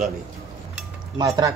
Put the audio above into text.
झाली. मात्रा.